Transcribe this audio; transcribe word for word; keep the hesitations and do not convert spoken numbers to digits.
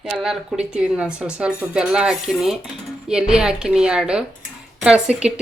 ಎಲ್ಲರೂ ಕುಡಿತೀವಿ. ನಾನು ಸ್ವಲ್ಪ ಸ್ವಲ್ಪ ಬೆಲ್ಲ ಹಾಕೀನಿ, ಎಲೆ ಹಾಕೀನಿ, ಎರಡು ಕಳ್ಸಕ್ಕಿಟ್ಟು.